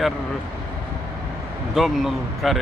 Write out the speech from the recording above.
Iar domnul care